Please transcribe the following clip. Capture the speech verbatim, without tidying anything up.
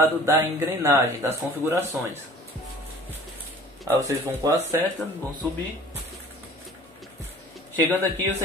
Da engrenagem, das configurações. Aí vocês vão com a seta, vão subir. Chegando aqui, vocês